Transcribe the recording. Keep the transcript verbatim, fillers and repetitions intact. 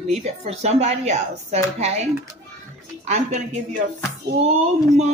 Leave it for somebody else, okay? I'm gonna give you a full moon.